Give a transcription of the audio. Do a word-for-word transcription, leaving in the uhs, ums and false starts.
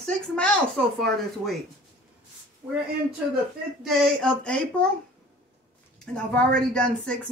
Six miles so far this week. We're into the fifth day of April, and I've already done six.